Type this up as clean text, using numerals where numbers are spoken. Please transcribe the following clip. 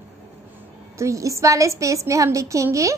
तो इस वाले स्पेस में हम लिखेंगे।